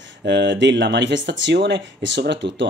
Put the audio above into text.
della manifestazione e soprattutto